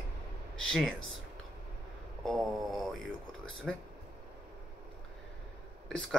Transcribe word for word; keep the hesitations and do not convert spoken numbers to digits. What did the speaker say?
支援するということですね。ですか